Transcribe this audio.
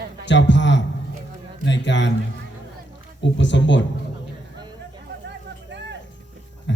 เจ้าภาพในการอุปสมบท